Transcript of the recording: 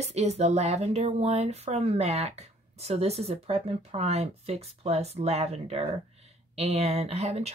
This is the lavender one from MAC. So this is a Prep and Prime Fix Plus Lavender. And I haven't